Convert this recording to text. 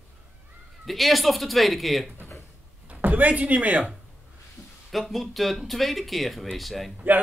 De eerste of de tweede keer? Dat weet hij niet meer. Dat moet de tweede keer geweest zijn. Ja,